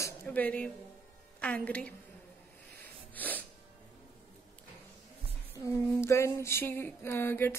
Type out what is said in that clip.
Very angry. When she gets